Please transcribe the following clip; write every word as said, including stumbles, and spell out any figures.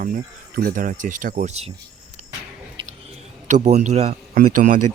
সামনে তুলে ধরার চেষ্টা করছি। তো বন্ধুরা, আমি তোমাদের।